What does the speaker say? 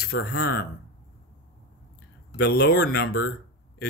For harm. The lower number is